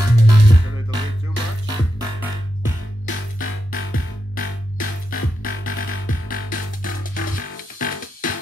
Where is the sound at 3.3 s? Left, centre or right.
Left.